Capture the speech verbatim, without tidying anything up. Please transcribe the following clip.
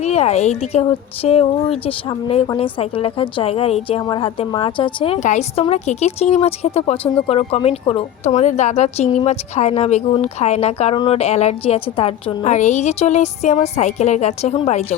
আর এইদিকে হচ্ছে ওই যে সামনে ওখানে সাইকেল রাখার জায়গা। এই যে আমার হাতে মাছ আছে। গাইস, তোমরা কে কে চিংড়ি মাছ খেতে পছন্দ করো কমেন্ট করো। তোমাদের দাদা চিংড়ি মাছ খায় না, বেগুন খায় না, কারণ ওর অ্যালার্জি আছে তার জন্য। আর এই যে চলে এসেছি আমার সাইকেলের কাছে, এখন বাড়ি যাবো।